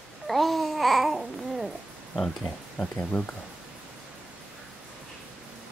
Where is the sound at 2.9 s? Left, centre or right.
Left.